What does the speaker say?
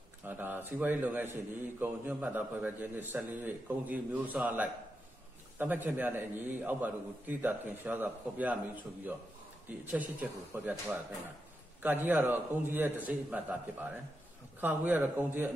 ဒါစီးပွားရေးလုပ်ငန်းရှင်ဒီကုန်ညွှန်းမှတ်သားဖော်ပြခြင်းနှင့်ဆက်လင်း၍ကုန်စည်မျိုးစားလိုက်သတ်မှတ်ချက်များနဲ့အညီအောက်ပါတို့ကိုတိကျထင်ရှားစွာဖော်ပြမည်ဆိုပြီးတော့ဒီအချက်၈ချက်ကိုဖော်ပြထားပါတယ်ခင်ဗျာ။ကကြီးကတော့ကုန်စည်ရဲ့တံဆိပ်အမှတ်သားဖြစ်ပါတယ်။ခခွေးကတော့ကုန်စည်